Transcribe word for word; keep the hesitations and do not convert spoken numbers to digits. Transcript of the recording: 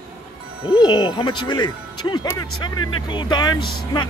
Oh, how much will it? two hundred seventy nickel dimes. Not